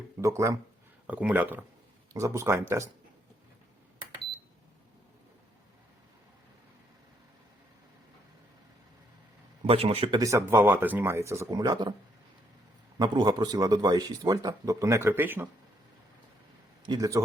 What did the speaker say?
До клем акумулятора. Запускаємо тест. Бачимо, що 52 Вт знімається з акумулятора. Напруга просіла до 2,6 вольта, тобто не критично. І для цього